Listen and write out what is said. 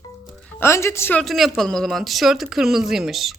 Önce tişörtünü yapalım o zaman. Tişörtü kırmızıymış.